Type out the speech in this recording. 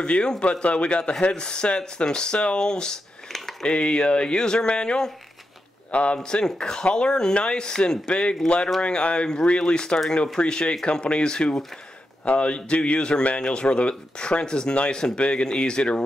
Review, but we got the headsets themselves, a user manual. It's in color, nice and big lettering. I'm really starting to appreciate companies who do user manuals where the print is nice and big and easy to